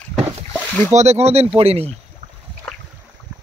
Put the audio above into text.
বিপদে কোনোদিন পড়িনি।